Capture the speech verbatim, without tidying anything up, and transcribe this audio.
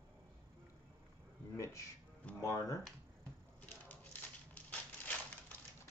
Mitch Marner.